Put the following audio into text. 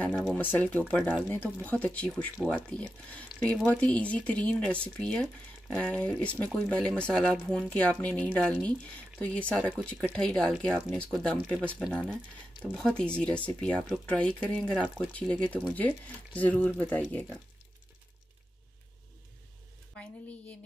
ना वो मसल के ऊपर डाल दें तो बहुत अच्छी खुशबू आती है। तो ये बहुत ही इजी तरीन रेसिपी है, इसमें कोई पहले मसाला भून के आपने नहीं डालनी, तो ये सारा कुछ इकट्ठा ही डाल के आपने इसको दम पे बस बनाना है। तो बहुत इजी रेसिपी है, आप लोग ट्राई करें, अगर आपको अच्छी लगे तो मुझे ज़रूर बताइएगा। फाइनली ये।